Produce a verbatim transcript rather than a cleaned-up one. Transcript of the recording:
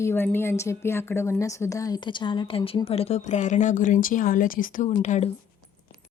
ఇవన్నీ అని చెప్పి అక్కడ ఉన్న సుధా అయితే చాలా టెన్షన్ పడుతూ ప్రేరణ గురించి ఆలోచిస్తూ ఉంటాడు.